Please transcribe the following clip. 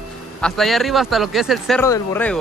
Hasta allá arriba, hasta lo que es el Cerro del Borrego.